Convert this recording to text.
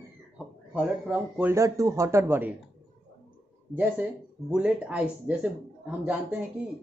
Forward from colder to hotter body, जैसे bullet ice, जैसे हम जानते हैं कि।